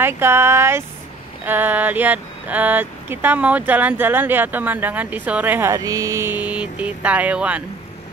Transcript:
Hai guys, lihat, kita mau jalan-jalan lihat pemandangan di sore hari di Taiwan.